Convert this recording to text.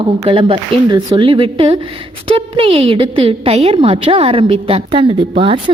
கிளம்ப என்று சொல்லிவிட்டு ஸ்டெப்னியை எடுத்து டயர் மாற்ற ஆரம்பித்தான். தனது பார்சல்.